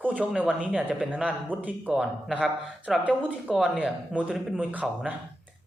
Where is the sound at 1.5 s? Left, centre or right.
Right.